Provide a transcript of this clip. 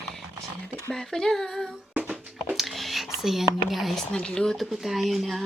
See you in a bit. Bye for now. So yan guys, nagluto po tayo ng